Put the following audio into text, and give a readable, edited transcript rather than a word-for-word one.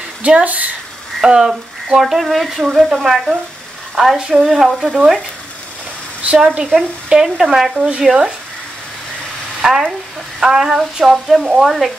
Just quarter way through the tomato, I'll show you how to do it. So I've taken 10 tomatoes here and I have chopped them all like